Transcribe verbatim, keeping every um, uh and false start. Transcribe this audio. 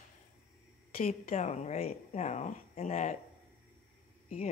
Taped down right now, and that you